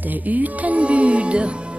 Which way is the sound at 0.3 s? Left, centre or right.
Right.